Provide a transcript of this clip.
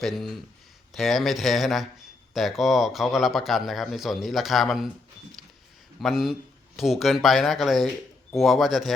เป็นแท้ไม่แท้นะ แต่ก็เขาก็รับประกันนะครับ ในส่วนนี้ราคา มันถูกเกินไปนะก็เลยกลัวว่าจะแท้